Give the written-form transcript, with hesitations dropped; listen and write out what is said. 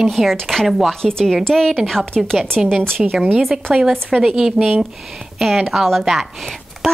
In here to kind of walk you through your date and help you get tuned into your music playlist for the evening and all of that.